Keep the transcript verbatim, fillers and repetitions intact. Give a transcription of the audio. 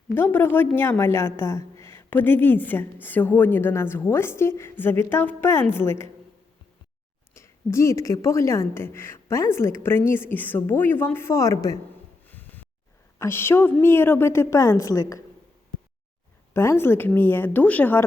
Доброго дня, малята! Подивіться, сьогодні до нас в гості завітав пензлик. Дітки, погляньте, пензлик приніс із собою вам фарби. А що вміє робити пензлик? Пензлик вміє дуже гарно.